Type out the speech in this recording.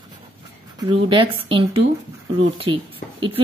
Root x into root 3. It will